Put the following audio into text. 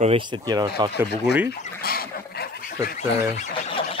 Përveç të tjera ka këtë bukuri, sepse.